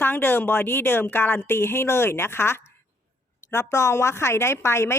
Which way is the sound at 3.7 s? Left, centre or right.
Left.